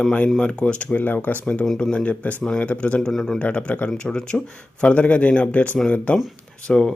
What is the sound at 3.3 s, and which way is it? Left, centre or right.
Speech, left.